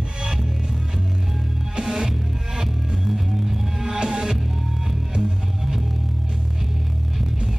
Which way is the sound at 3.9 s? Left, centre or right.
Right.